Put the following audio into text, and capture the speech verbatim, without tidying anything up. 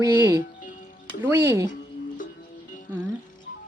ย ลุย อืม